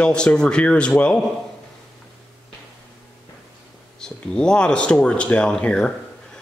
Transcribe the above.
Shelves over here as well. So a lot of storage down here.